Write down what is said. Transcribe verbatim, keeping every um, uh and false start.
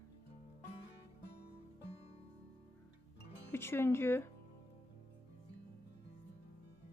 Üçüncü.